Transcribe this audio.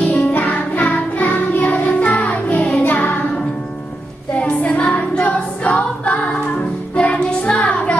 K nám, k nám, k nám, jo, také dám. Tak se mám do skopa, pewnie szlaka.